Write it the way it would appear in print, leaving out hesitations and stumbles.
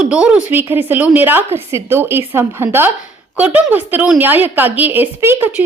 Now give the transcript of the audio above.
ದೂರು ಸ್ವೀಕರಿಸಲು ನಿರಾಕರಿಸಿದ್ದು, ಈ ಸಂಬಂಧ ಕುಟುಂಬಸ್ಥರು ನ್ಯಾಯಕ್ಕಾಗಿ ಎಸ್ಪಿ ಕಚೇರಿ.